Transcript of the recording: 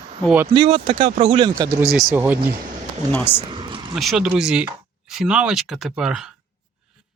От. Ну і от така прогулянка, друзі, сьогодні у нас. Ну що, друзі, фіналочка тепер.